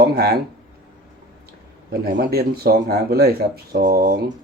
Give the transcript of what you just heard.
องหาง เพิ่นให้มาเด่นสองหางไปเลยครับ2